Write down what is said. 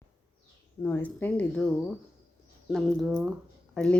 ನೋಡಿ ಫ್ರೆಂಡ್, ಇದು ನಮ್ಮದು ಹಳ್ಳಿ.